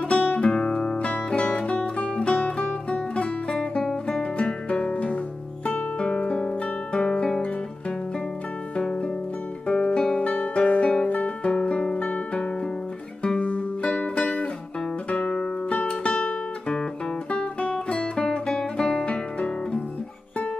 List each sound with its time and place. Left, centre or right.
0.0 s music: left
0.9 s music: left; by 4.3 s centre
4.4 s music: left
5.9 s guitar: left
8.7 s music: left
10.1 s guitar: left
13.4 s music: left
15.3 s music: left
16.1 s guitar: left
17.3 s music: left
19.0 s guitar: left